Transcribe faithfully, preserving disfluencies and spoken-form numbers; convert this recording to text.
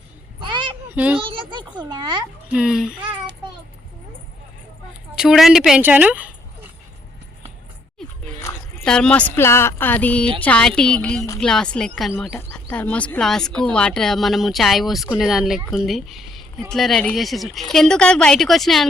హ్మ్. హ్మ్. చూడండి పెంచాను. థర్మోస్ ప్లా అది చాటీ గ్లాస్ లెక్క అనమాట. Thermos flask water మనము చాయ్ పోసుకునే దాని లెక్క ఉంది. ఎట్లా రెడీ చేసి చూడు. ఎందుకు అది బయటకు వచ్చినాయి?